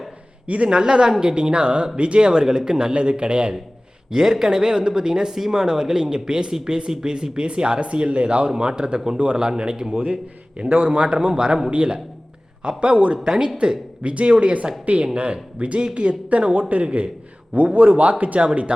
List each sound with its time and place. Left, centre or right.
0.4 s speech: right
0.7 s a man's voice: right
2.9 s a man's voice: right
4.1 s a man's voice: centre; by 13.1 s right
13.2 s speech: centre
13.6 s a man's voice: right